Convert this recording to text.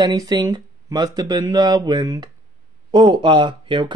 Anything? Must have been the wind. Oh, here